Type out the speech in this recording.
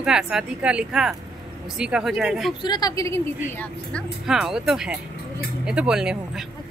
शादी का लिखा उसी का हो जाएगा। खूबसूरत आपकी लेकिन दीदी है आपसे ना। हाँ वो तो है, ये तो बोलने होगा।